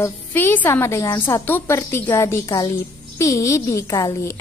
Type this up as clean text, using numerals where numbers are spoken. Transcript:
V sama dengan 1/3 dikali Pi dikali